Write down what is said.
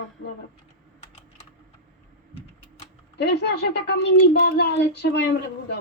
Dobra. To jest nasza taka mini baza, ale trzeba ją rozbudować.